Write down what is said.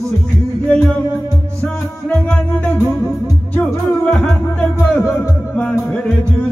그래요. 사랑한다고 좋아한다고 말해주세요.